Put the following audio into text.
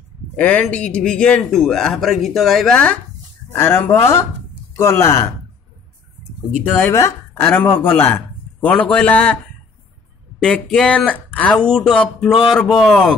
And it began to, ଏହାପରେ ଗୀତ ଗାଇବା ଆରମ୍ଭ କଲା। ଗୀତ ଗାଇବା ଆରମ୍ଭ କଲା। କ'ଣ କହିଲା? Taken out of flour box.